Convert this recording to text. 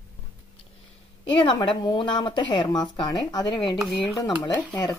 ഇനി നമ്മുടെ മൂന്നാമത്തെ ഹെയർ മാസ്ക് ആണ്. അതിനുവേണ്ടി വീണ്ടും നമ്മൾ നേരത്തെ